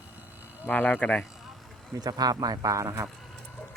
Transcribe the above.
ว่าแล้วก็ได้ มีสภาพไม้ปลานะครับ